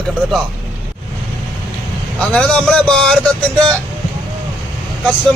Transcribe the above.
കേട്ടോ. അങ്ങനെ നമ്മളെ ഭാരതത്തിന്റെ കസ്റ്റമർ.